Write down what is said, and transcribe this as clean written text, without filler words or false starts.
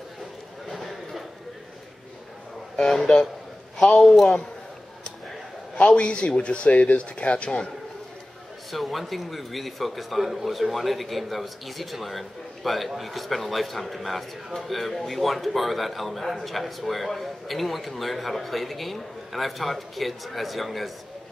And how easy would you say it is to catch on? So one thing we really focused on was we wanted a game that was easy to learn, but you could spend a lifetime to master. We wanted to borrow that element from chess, where anyone can learn how to play the game, and I've taught kids as young as